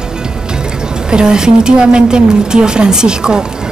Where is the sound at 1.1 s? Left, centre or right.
Right.